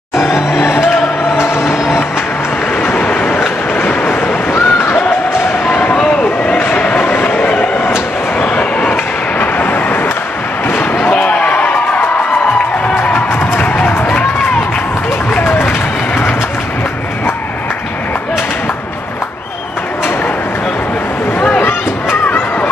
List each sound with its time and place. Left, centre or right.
0.6 s music: left
2.7 s vehicle: left
3.7 s a sound: left
5.7 s a sound: left
7.0 s bow-wow: left
7.8 s a sound: left
8.5 s train: left
9.4 s vehicle: left
10.9 s slam: left
11.2 s slam: left
11.7 s music: left
15.3 s run: left
21.4 s a sound: left